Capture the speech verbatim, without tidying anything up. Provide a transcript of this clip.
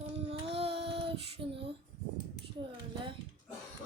Sonra şunu şöyle.